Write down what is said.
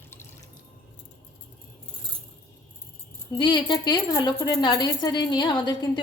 দিয়ে এটাকে ভালো করে নাড়িয়ে চাড়িয়ে নিয়ে আমাদের কিন্তু